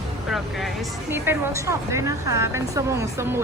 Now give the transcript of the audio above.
Progress มีเป็นเวิร์กช็อปด้วยนะคะ เป็นสมุด